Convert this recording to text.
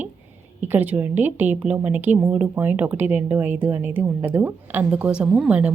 ఇక్కడ చూడండి, టేప్లో మనకి 3.125 అనేది ఉండదు. అందుకోసము మనం.